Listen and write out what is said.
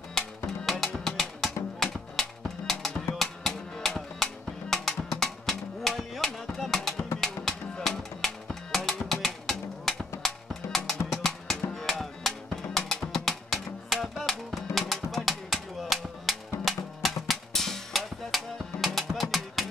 Walimwengu ulionitokea mimi, waliona kama ni miujiza. Walimwengu ulionitokea mimi, sababu nimefanikiwa, kwa sasa nimefanikiwa.